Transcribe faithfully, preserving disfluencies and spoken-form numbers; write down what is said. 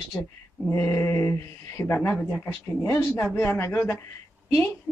Jeszcze yy, chyba nawet jakaś pieniężna była nagroda. I